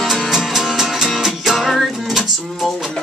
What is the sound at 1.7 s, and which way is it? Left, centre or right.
Music, centre.